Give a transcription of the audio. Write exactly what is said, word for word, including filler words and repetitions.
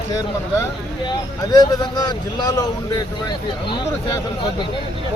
చైర్మన్గా, అదేవిధంగా జిల్లాలో ఉండేటువంటి అందరూ శాసనసభ్యులు.